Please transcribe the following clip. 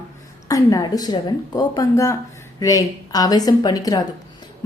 అన్నాడు శ్రవణ్ కోపంగా. రే, ఆవేశం పనికిరాదు.